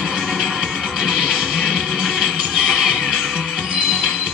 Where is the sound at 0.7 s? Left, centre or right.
Centre.